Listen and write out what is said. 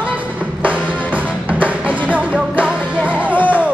And you know you're gonna get it.